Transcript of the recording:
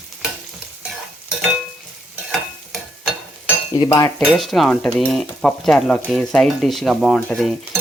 ఇది బాగా టేస్ట్గా ఉంటుంది, పప్పుచారులోకి సైడ్ డిష్గా బాగుంటుంది.